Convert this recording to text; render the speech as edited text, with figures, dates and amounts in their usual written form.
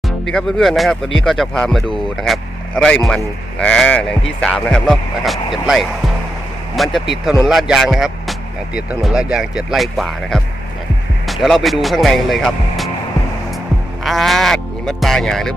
สวัสดีครับเพื่อนๆนะครับวันนี้ก็จะพามาดูนะครับ ไร่มันแหล่งที่3นะครับเนาะนะครับ7ไร่ มันจะติดถนนลาดยางนะครับติดถนนลาดยาง7ไร่กว่านะครับ เดี๋ยวเราไปดูข้างในกันเลยครับ นี่มันปลาหยาหรือ